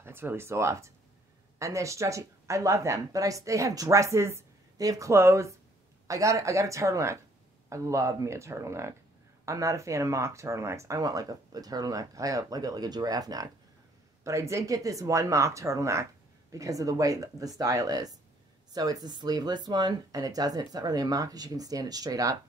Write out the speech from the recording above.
That's really soft. And they're stretchy. I love them, but they have dresses. They have clothes. I got a turtleneck. I love me a turtleneck. I'm not a fan of mock turtlenecks. I want like a turtleneck. I have like a giraffe neck. But I did get this one mock turtleneck because of the way the style is. So it's a sleeveless one, and it's not really a mock because you can stand it straight up.